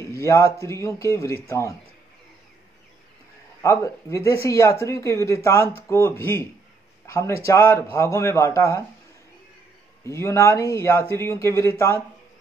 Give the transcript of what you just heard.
यात्रियों के वृत्तांत। अब विदेशी यात्रियों के वृत्तांत को भी हमने चार भागों में बांटा है। यूनानी यात्रियों के वृत्तांत,